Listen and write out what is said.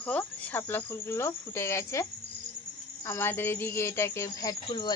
দেখো শাপলা ফুলগুলো ফুটে গেছে। আমাদের এদিকে এটাকে ভ্যাট ফুল বলে।